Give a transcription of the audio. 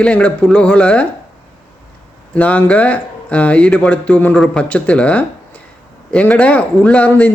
எங்களோட புள்ளுகளை நாங்கள் ஈடுபடுத்துவோம்ன்ற ஒரு பட்சத்தில் எங்களோட உள்ளார்ந்த.